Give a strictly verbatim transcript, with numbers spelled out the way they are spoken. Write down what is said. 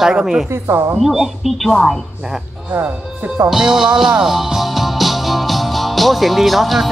ไซส์ก็มี ชุดที่สอง U S B drive. นะฮะ อ่าสิบสองนิ้วล้อล่าง โอ้เสียงดีเนาะ